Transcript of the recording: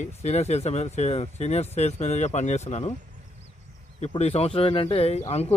Senior sales మేనేజర్గా పనిచేస్తున్నాను. ఇప్పుడు ఈ సంవత్సరం ఏంటంటే అంకుర్.